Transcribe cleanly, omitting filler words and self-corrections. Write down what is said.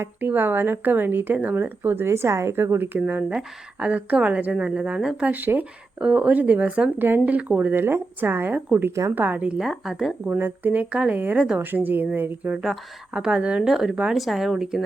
Active ആവാനൊക്കെ വേണ്ടിയിട്ട് നമ്മൾ പൊതുവേ ചായയൊക്കെ കുടിക്കുന്നുണ്ട്. അതൊക്കെ വളരെ നല്ലതാണ്. പക്ഷേ ഒരു ദിവസം രണ്ടിൽ കൂടുതൽ ചായ കുടിക്കാൻ പാടില്ല. അത് ഗുണത്തിനേക്കാളേറെ ദോഷം ചെയ്യുന്നതായിരിക്കും കേട്ടോ. അപ്പോൾ അതുകൊണ്ട് ഒരുപാട് ചായ കുടിക്കുന്ന